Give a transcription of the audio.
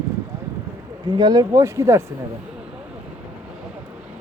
Gün gelir boş gidersin eve.